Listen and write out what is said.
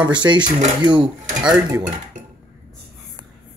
Conversation with you arguing.